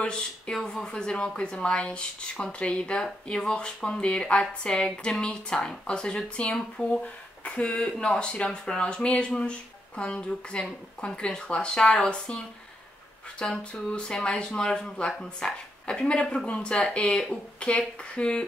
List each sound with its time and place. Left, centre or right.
0.0 s speech: centre